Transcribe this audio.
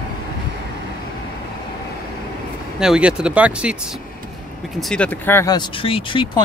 Now we get to the back seats. We can see that the car has three 3.